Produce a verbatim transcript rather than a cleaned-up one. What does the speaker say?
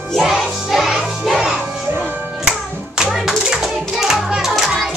Yes, yes, yes. One, two, three, four, five.